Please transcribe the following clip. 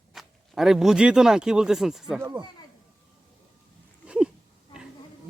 আরে বুঝি তো না কি বলতেছেন চাচা।